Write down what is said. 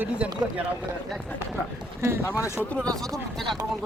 Design পুরো ঘেরাও করে আছে এক সাইড পুরা। তার মানে শত্রুরা চতুর্দিক থেকে আক্রমণ।